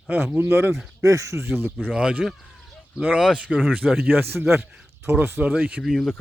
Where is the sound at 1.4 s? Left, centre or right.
Right.